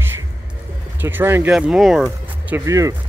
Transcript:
To try and get more to view.